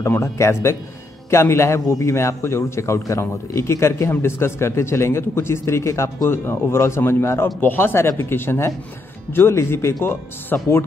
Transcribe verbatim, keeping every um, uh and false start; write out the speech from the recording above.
मोटा कैशबैक क्या मिला है वो भी मैं आपको जरूर चेकआउट कराऊंगा। तो एक एक करके हम डिस्कस करते चलेंगे। तो कुछ इस तरीके का आपको ओवरऑल समझ में आ रहा है और बहुत सारे एप्लीकेशन है जो लेजी पे को सपोर्ट।